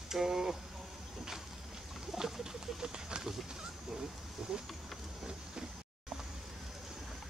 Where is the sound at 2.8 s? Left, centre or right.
Right.